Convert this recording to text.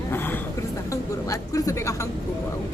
그래서 한국으로 내가 한국으로 온.